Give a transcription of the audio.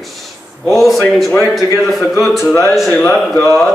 All things work together for good to those who love God.